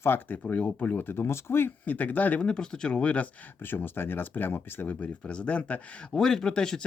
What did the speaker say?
Факти про його польоти до Москви і так далі. Вони просто черговий раз, причому останній раз прямо після виборів президента, говорять про те, що ця